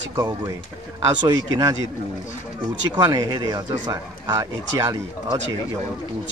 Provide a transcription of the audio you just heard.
一个月，啊，所以今仔日有这款的彼个叫做啥啊，会食哩，而且有。